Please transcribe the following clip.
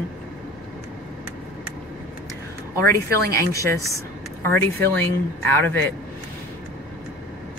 Already feeling anxious, already feeling out of it.